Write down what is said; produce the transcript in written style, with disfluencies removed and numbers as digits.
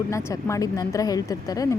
Check ಮಾಡಿದ ನಂತರ ಹೇಳ್ತಿರ್ತಾರೆ.